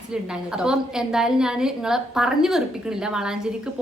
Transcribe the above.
ഉണ്ടായിരുന്നു. അപ്പം എന്തായാലും ഞാൻ നിങ്ങളെ പറഞ്ഞു വെറുപ്പിക്കണില്ല. വളാഞ്ചേരിക്ക്.